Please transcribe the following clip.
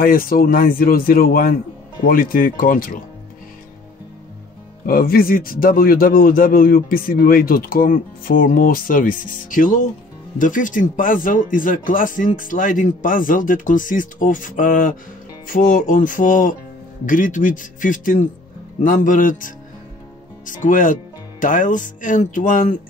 ISO 9001 quality control. Visit www.pcbway.com for more services. Hello, the 15 puzzle is a classic sliding puzzle that consists of a 4-on-4 grid with 15 numbered square tiles and one